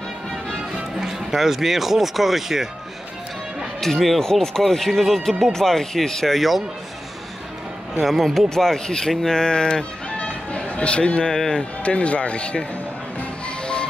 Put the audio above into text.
Nou, dat is meer een golfkarretje. Het is meer een golfkarretje dan dat het een bobwagentje is, Jan. Ja, maar een bobwagentje is geen tenniswagentje.